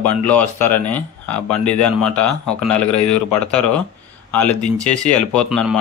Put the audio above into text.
బండిలో వస్తారని. ఆ బండి ఇదే అనమాట. ఒక నలుగురు ఐదుగురు పడతారు. వాళ్ళు దించేసి వెళ్ళిపోతుంది అనమాట.